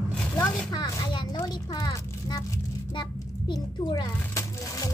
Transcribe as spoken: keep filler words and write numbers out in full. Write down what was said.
Lollipop. Ayan, lollipop na, na pintura. Ayan,